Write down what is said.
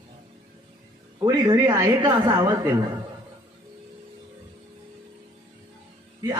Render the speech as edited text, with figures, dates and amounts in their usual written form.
कोणी घरी आहे का असा आवाज दिला. ती.